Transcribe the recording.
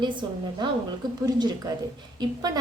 சொல்லணும்னா உங்களுக்கு புரிஞ்சிருக்காது. இப்போ.